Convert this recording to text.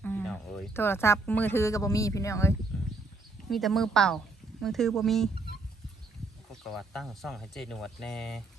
พี่น้องเอ้ย โทรศัพท์มือถือก็บ่มีพี่น้องเอ้ย มีแต่มือเปล่า มือถือบ่มี เขาก็ว่าตั้งช่องให้เจ๊หนวดแน่